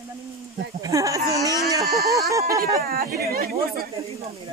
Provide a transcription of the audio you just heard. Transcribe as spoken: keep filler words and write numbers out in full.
Su niño. Hermoso que dijo, mira.